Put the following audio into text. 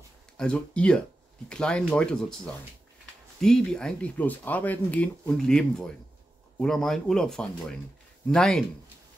Also ihr, die kleinen Leute sozusagen. Die, die eigentlich bloß arbeiten gehen und leben wollen. Oder mal in Urlaub fahren wollen. Nein!